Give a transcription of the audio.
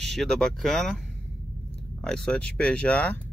Mexida bacana. Aí só é despejar.